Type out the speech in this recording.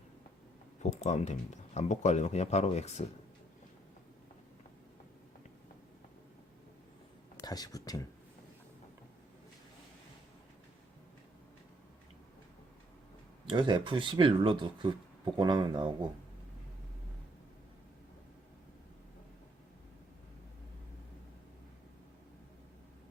복구하면 됩니다. 안 복구하려면 그냥 바로 X. 다시 부팅. 여기서 F11 눌러도 그 복원화면 나오고.